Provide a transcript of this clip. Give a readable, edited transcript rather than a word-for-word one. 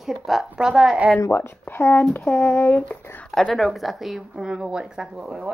Kid brother and watch Pancakes. I don't know exactly remember what we were.